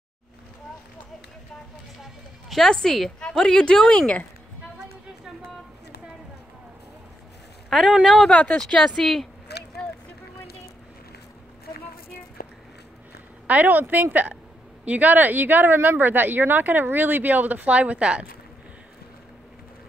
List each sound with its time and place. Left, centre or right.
2.5 s a woman's voice: centre
7.7 s speech: centre
8.3 s a woman's voice: centre
13.5 s a woman's voice: right